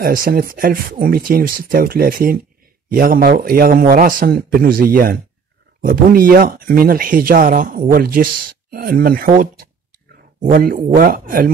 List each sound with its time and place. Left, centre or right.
0.0 s speech: right